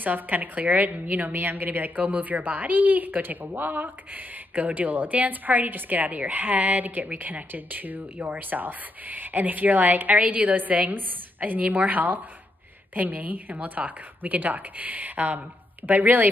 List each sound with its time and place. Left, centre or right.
0.0 s speech: right
1.3 s speech: right
2.0 s speech: right
10.1 s a woman's voice: right